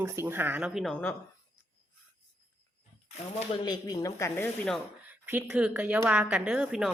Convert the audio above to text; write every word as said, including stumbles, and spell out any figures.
สิงหาเนาะพี่น้องเนาะ เอามาเบิ่งเลขวิ่งน้ำกันเด้อพี่น้องผิดถืกกะอย่าว่ากันเด้อพี่น้อง.